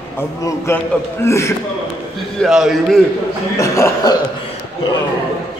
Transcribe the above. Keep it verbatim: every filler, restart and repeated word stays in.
Arrivé.